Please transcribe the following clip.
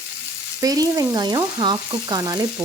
பெரிய வெங்காயம் half cook ஆனாலே போதும்.